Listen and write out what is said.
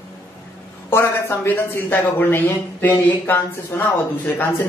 और अगर संवेदनशीलता का गुण नहीं है तो यानी एक कान से सुना और दूसरे कान से।